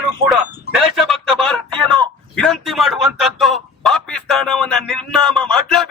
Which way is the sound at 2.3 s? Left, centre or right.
Centre.